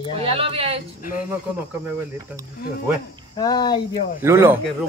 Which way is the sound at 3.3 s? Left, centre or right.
Centre.